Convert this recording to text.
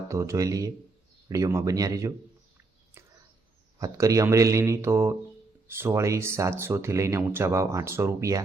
તો જોઈ લઈએ, વિડીયોમાં બન્યા રહેજો. વાત કરીએ અમરેલીની તો સોળી 700થી લઈને ઊંચા ભાવ 800 રૂપિયા.